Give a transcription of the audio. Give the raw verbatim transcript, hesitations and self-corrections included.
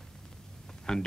And